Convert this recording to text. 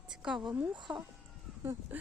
Цікава муха.